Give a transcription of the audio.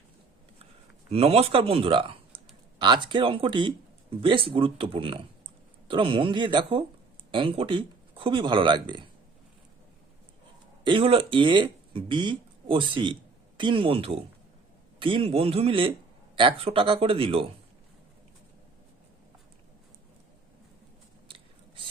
নমস্কার বন্ধুরা, আজকের অঙ্কটি বেশ গুরুত্বপূর্ণ, তোমরা মন দিয়ে দেখো, অঙ্কটি খুবই ভালো লাগবে। এই হলো এ, বি ও সি তিন বন্ধু, তিন বন্ধু মিলে 100 টাকা করে দিল।